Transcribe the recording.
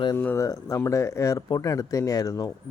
പറയുന്നത് നമ്മുടെ എയർപോർട്ടിനടുത്ത് തന്നെയായിരുന്നു.